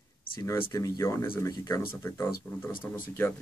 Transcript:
si no es que millones de mexicanos afectados por un trastorno psiquiátrico.